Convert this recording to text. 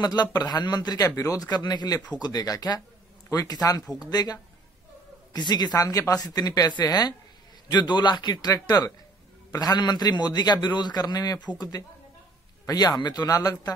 मतलब प्रधानमंत्री का विरोध करने के लिए फूक देगा क्या? कोई किसान फूक देगा? किसी किसान के पास इतने पैसे हैं जो 2 लाख की ट्रैक्टर प्रधानमंत्री मोदी का विरोध करने में फूक दे? भैया हमें तो ना लगता।